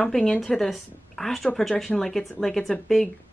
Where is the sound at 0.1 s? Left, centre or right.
Centre.